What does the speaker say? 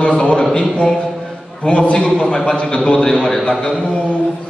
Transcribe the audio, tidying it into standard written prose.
Sau o oră ping-pong, în mod sigur poți mai face încă 2-3 ore. Dacă nu,